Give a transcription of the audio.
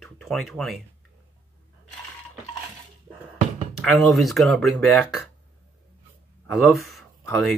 2020. I don't know if he's gonna bring back. I love how they